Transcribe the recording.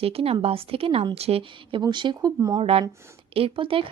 যে কিনা বাস থেকে নামছে এবং সে খুব মডার্ন। এরপর দেখা।